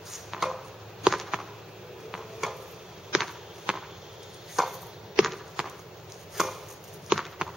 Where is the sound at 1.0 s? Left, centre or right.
Centre.